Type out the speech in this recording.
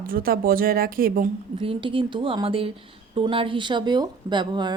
আর্দ্রতা বজায় রাখে এবং গ্রিন টি কিন্তু আমাদের টোনার হিসাবেও ব্যবহার।